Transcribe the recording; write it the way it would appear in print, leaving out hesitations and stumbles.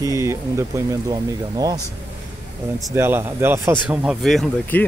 Aqui um depoimento de uma amiga nossa, antes dela fazer uma venda aqui.